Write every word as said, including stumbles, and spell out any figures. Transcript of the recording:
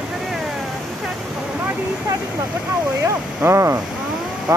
Starting भएको ठाउँ हो यो। अँ।